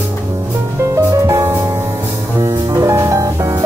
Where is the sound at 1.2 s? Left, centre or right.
Right.